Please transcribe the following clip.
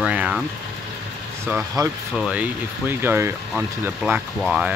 Ground. So hopefully if we go onto the black wire,